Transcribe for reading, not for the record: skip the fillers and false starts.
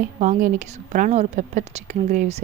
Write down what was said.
வாங்க, இன்றைக்கி சூப்பரான ஒரு pepper chicken gravy.